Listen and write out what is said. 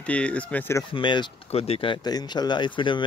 थी, उसमें सिर्फ मेल को दिखाया था। इंशाल्लाह इस वीडियो में।